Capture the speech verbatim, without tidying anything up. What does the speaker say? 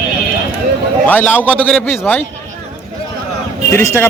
ভাই লাউ কত করে পিস ভাই? তিরিশ টাকা।